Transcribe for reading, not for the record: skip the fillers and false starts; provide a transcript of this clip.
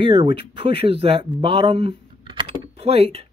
Here, which pushes that bottom plate.